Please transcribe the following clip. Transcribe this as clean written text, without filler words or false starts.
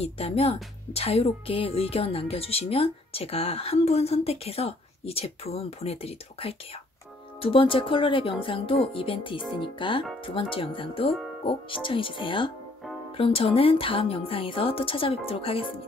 있다면 자유롭게 의견 남겨주시면 제가 한 분 선택해서 이 제품 보내드리도록 할게요. 두 번째 컬러랩 영상도 이벤트 있으니까 두 번째 영상도 꼭 시청해주세요. 그럼 저는 다음 영상에서 또 찾아뵙도록 하겠습니다.